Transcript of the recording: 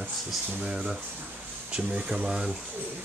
That's just Nevada, Jamaica man.